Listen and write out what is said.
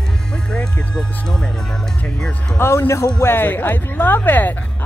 My grandkids built a snowman in that like 10 years ago. Oh, no way. Like, I love it.